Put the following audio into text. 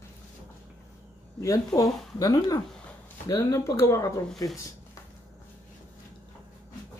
Yan po, ganun lang. Ganun lang paggawa, Katropa Pits.